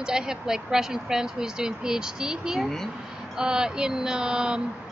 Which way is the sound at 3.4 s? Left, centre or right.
Centre.